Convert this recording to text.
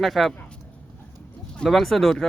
นะครับ ระวังสะดุดครับ